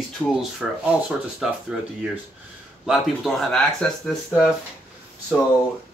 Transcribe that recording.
Tools for all sorts of stuff throughout the years. A lot of people don't have access to this stuff, so.